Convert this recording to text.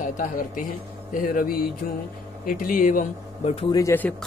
सहायता करते हैं, जैसे रवि, जूं, इडली एवं भटूरे जैसे।